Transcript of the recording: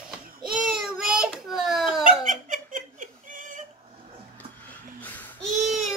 Ew, wafer. Ew.